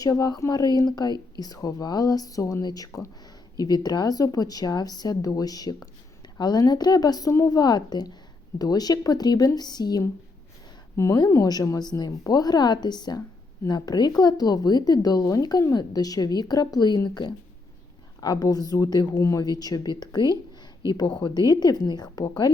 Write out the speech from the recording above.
Дощова хмаринка і сховала сонечко, і відразу почався дощик. Але не треба сумувати, дощик потрібен всім. Ми можемо з ним погратися, наприклад, ловити долоньками дощові краплинки, або взути гумові чобітки і походити в них по.